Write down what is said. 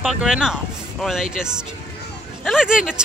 Buggering off, or are they just... They're like doing a